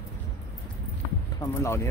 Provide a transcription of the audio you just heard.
他们老年。